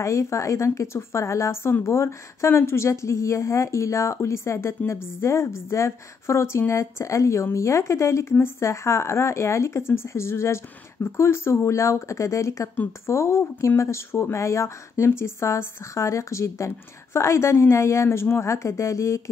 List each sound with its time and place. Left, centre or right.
0.0 s a woman's voice: left